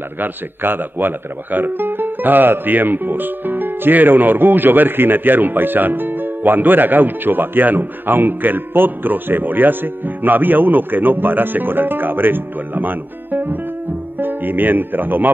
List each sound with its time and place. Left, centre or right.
0.2 s speech: right